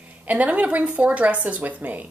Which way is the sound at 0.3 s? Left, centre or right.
Right.